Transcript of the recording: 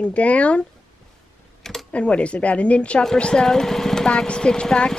Down, and what is it, about an inch up or so? Back stitch, back